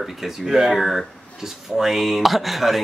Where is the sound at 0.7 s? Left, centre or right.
Centre.